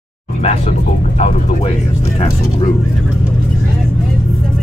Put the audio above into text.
Massive oak out of the way as the castle grew.